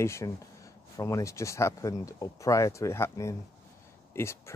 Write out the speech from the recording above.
From when it's just happened or prior to it happening is.